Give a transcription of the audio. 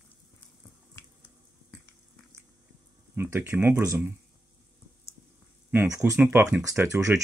Вот таким образом. Ну, вкусно пахнет, кстати, уже.